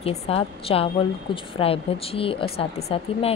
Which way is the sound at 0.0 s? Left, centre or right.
Left.